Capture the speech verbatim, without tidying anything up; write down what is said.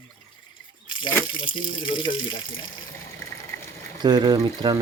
Direct machine घरी कवी. तर मित्रांनो.